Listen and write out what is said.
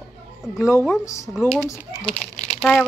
Glowworms? Glowworms? Kaya.